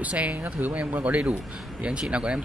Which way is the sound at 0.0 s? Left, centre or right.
Right.